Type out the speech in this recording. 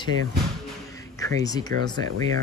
Too. Crazy girls that we are.